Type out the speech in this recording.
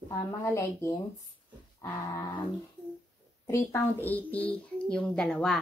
Mga leggings. £3.80 yung dalawa.